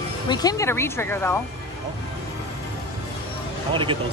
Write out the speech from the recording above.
We can get a retrigger though. Oh. I want to get those.